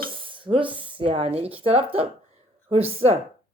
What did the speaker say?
Hırs yani iki taraf da hırslı.